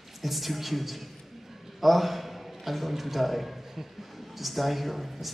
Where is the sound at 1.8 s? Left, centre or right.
Centre.